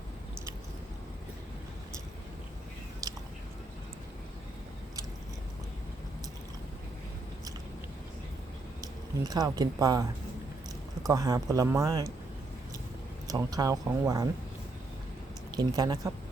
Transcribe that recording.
กินข้าวกินปลา แล้วก็หาผลไม้ ของคาวของหวาน กินกันนะครับ